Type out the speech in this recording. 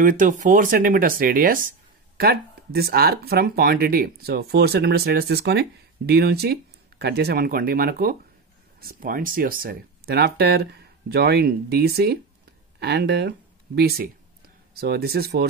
With 4 centimeters radius cut this arc from point D. So 4 centimeters radius తీసుకొని D నుంచి cut చేసామనుకోండి, మనకు point C వస్తుంది. Then after join DC and BC. So this is 4.